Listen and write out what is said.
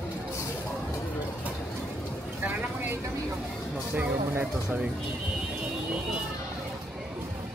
No tengo monedas, amigo.